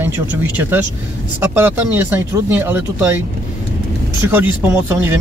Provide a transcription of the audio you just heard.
Oczywiście też. Z aparatami jest najtrudniej, ale tutaj przychodzi z pomocą, nie wiem,